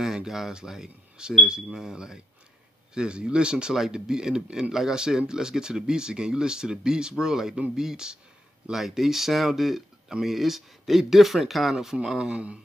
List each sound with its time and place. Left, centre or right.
0.0 s speech: centre
11.7 s speech: centre